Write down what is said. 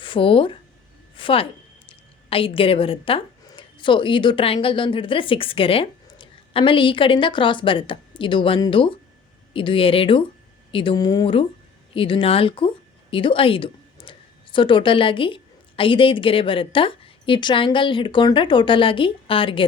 4, 5, 5 ಗೆರೆ ಬರುತ್ತಾ. ಸೊ ಇದು ಟ್ರಯಾಂಗಲ್ದೊಂದು ಹಿಡಿದ್ರೆ 6 ಗೆರೆ. ಆಮೇಲೆ ಈ ಕಡೆಯಿಂದ ಕ್ರಾಸ್ ಬರುತ್ತಾ. ಇದು 1, ಇದು 2, ಇದು 3, ಇದು 4, ಇದು 5. ಸೊ ಟೋಟಲಾಗಿ ಐದೈದು ಗೆರೆ ಬರುತ್ತಾ. ಈ ಟ್ರಯಾಂಗಲ್ ಹಿಡ್ಕೊಂಡ್ರೆ ಟೋಟಲಾಗಿ 6 ಗೆರೆ.